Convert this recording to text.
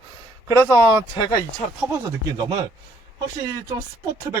그래서 제가 이 차를 타보면서 느낀 점은 확실히 좀 스포트백.